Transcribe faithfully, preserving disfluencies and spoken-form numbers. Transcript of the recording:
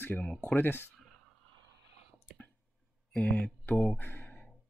けども、これです。えーっと、